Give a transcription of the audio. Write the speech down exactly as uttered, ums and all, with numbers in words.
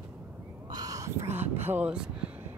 Oh, frog pose.